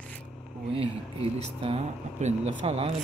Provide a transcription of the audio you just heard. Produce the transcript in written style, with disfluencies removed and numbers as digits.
O Henry, ele está aprendendo a falar, né?